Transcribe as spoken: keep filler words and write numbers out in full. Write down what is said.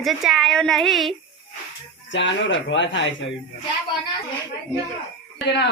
હજુ ચા આવ્યો નહીં. ચાનો રઘવા થાય છે. ચા.